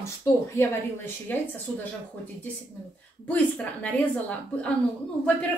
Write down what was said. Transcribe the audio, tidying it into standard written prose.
Что я варила еще яйца, сюда же входит 10 минут. Быстро нарезала, ну, во-первых,